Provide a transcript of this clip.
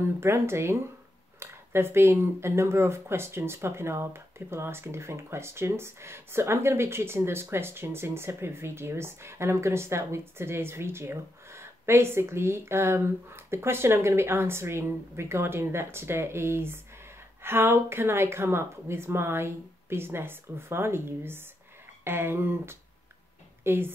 Branding, there have been a number of questions popping up, people asking different questions. So I'm going to be treating those questions in separate videos, and I'm going to start with today's video. Basically, the question I'm going to be answering regarding that today is, how can I come up with my business values, and is